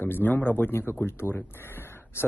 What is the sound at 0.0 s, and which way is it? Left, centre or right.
Speech, left.